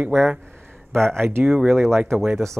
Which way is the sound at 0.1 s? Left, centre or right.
Right.